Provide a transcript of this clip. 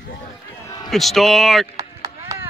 Good start.